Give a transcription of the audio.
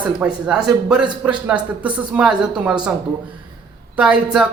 असेल पैशाचा, असे बरेच प्रश्न असतात. तसंच माझं तुम्हाला सांगतो, ताईचा.